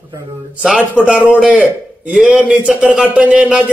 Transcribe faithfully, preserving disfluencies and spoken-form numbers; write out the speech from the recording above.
साठ फुटा रोड है, ये नहीं चक्कर काटेंगे ना।